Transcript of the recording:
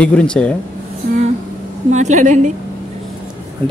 మీ గురించే. మాట్లాడండి. అంటే.